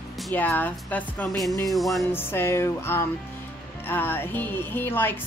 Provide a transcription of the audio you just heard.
Yeah, that's going to be a new one. So he likes